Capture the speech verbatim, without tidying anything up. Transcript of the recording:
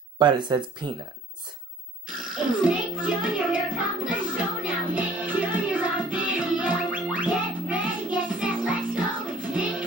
But it says Peanuts. It's Nick Junior, here comes the show now. Nick Junior's on video. Get ready, get set, let's go. It's Nick.